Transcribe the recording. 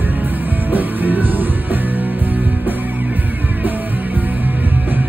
With you.